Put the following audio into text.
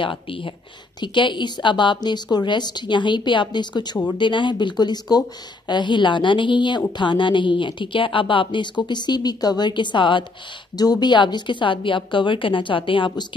आती है, ठीक है। अब आपने इसको रेस्ट यहीं पे आपने इसको छोड़ देना है, बिल्कुल इसको हिलाना नहीं है, उठाना नहीं है, ठीक है। अब आपने इसको किसी भी कवर के साथ, जो भी आप जिसके साथ भी आप कवर करना चाहते हैं, आप उसके।